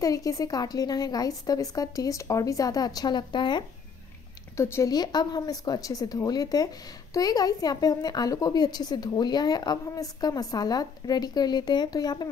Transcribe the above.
तरीके से काट लेना है गाइस, तब इसका टेस्ट और भी ज़्यादा अच्छा लगता है। तो चलिए अब हम इसको अच्छे से धो लेते हैं। तो ये गाइस यहाँ पे हमने आलू को भी अच्छे से धो लिया है। अब हम इसका मसाला रेडी कर लेते हैं। तो यहाँ पे